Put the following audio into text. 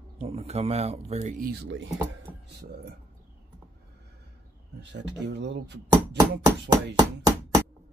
Wanting to come out very easily. So I just have to give it a little gentle persuasion.